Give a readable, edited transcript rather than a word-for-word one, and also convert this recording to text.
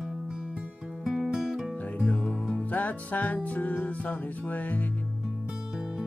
They know that Santa's on his way.